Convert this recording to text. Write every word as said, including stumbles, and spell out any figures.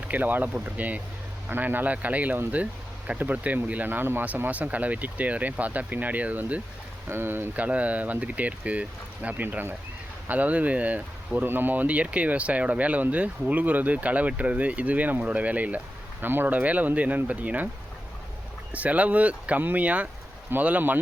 இயற்கையில் வாழை போட்டிருக்கேன், ஆனால் என்னால் களைகளை வந்து கட்டுப்படுத்தவே முடியல. நானும் மாதம் மாதம் களை வெட்டிக்கிட்டே வரேன், பார்த்தா பின்னாடி அது வந்து களை வந்துக்கிட்டே இருக்குது அப்படின்றாங்க. அதாவது ஒரு நம்ம வந்து இயற்கை விவசாயியோட வேலை வந்து உழுகுறது, களை வெட்டுறது, இதுவே நம்மளோட வேலை இல்லை. நம்மளோட வேலை வந்து என்னென்னு பார்த்தீங்கன்னா, செலவு கம்மியாக முதல்ல மண்.